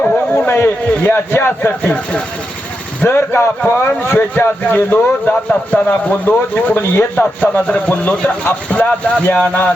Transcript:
होऊ नये याच्यासाठी जर का आपण शौचास गेलो, जात असताना बोललो, तिकडून येत असताना जर बोललो, तर आपला ज्ञाना.